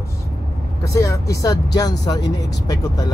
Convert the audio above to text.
Kasi isa dyan sa ini-expect ko talaga.